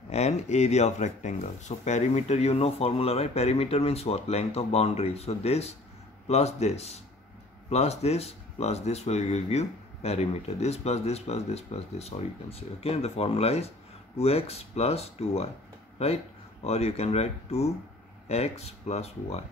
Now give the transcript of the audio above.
And area of rectangle. So perimeter, you know formula, right? Perimeter means what? Length of boundary. So this plus this plus this plus this will give you perimeter. This plus this plus this plus this, or you can say, okay, the formula is 2x plus 2y, right? Or you can write 2x plus y.